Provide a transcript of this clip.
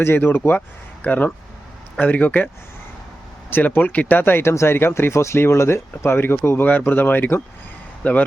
ചെയ്ത് കൊടുക്കുക. കാരണം അവർക്കൊക്കെ ചിലപ്പോൾ കിട്ടാത്ത ഐറ്റംസ് ആയിരിക്കാം 3/4 സ്ലീവ് ഉള്ളത്. അപ്പോൾ അവർക്കൊക്കെ ഉപകാരപ്രദമായിരിക്കും. വേറെ.